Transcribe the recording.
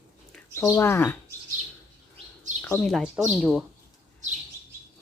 เพราะว่า เขามีหลายต้นอยู่